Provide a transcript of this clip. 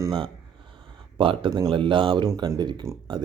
എന്ന പാട്ട് നിങ്ങളെല്ലാവരും കണ്ടിരിക്കും.